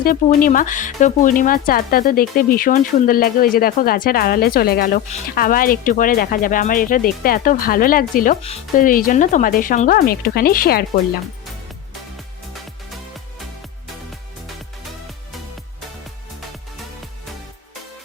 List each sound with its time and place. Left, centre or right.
0.0 s speech: centre